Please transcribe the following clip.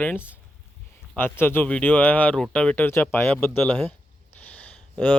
Friends, आजचा जो video आहे हा रोटावेटरच्या पायाबद्दल आहे.